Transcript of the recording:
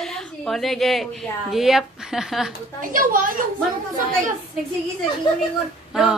Wala kay giyap. Ayaw, ayaw. Manong sa kay nagsige sa gingon. Oh.